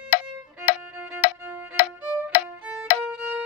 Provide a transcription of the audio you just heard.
(no speech)